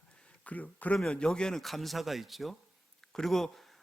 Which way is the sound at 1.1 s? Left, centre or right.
Centre.